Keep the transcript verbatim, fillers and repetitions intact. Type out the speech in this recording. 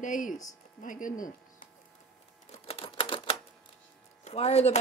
Days. My goodness. Why are the